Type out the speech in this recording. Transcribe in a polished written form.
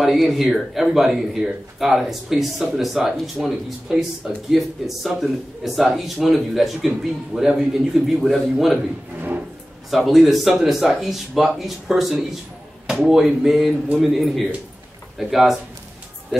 In here, everybody in here, God has placed something inside each one of you. He's placed a gift and something inside each one of you that you can be whatever, and you can be whatever you want to be. So I believe there's something inside each person, each boy, man, woman in here that God's.